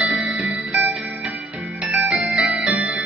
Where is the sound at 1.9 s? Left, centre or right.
Right.